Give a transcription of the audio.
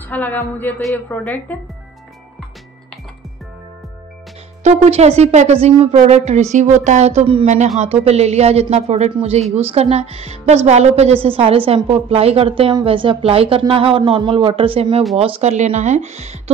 अच्छा लगा मुझे तो ये प्रोडक्ट। तो कुछ ऐसी पैकेजिंग में प्रोडक्ट रिसीव होता है, तो मैंने हाथों पे ले लिया है जितना प्रोडक्ट मुझे यूज़ करना है। बस बालों पे जैसे सारे शैम्पू अप्लाई करते हैं हम वैसे अप्लाई करना है और नॉर्मल वाटर से हमें वॉश कर लेना है। तो।